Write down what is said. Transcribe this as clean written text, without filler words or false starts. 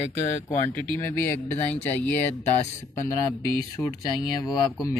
एक क्वांटिटी में भी एक डिज़ाइन चाहिए, 10, 15, 20 सूट चाहिए, वो आपको।